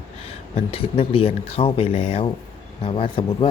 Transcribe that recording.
บันทึกนักเรียนเข้าไปแล้วนะว่าสมมติว่า